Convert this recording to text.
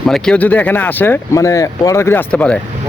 মানে কেউ যদি এখানে আসে, মানে অর্ডার করে আসতে পারে।